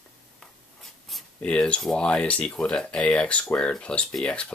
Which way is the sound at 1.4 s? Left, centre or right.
Left.